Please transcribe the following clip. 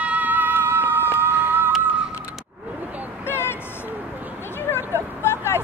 Bitch! Did you hear what the fuck I